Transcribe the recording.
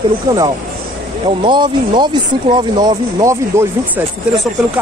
Pelo canal. É o 99599-9227. Se interessou pelo